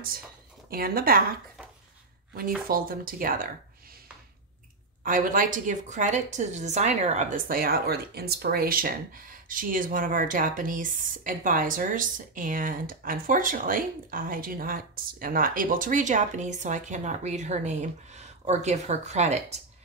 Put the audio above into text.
And the back when you fold them together. I would like to give credit to the designer of this layout, or the inspiration. She is one of our Japanese advisors, and unfortunately, I am not able to read Japanese, so I cannot read her name or give her credit.